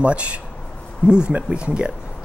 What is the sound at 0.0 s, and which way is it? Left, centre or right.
Speech, right.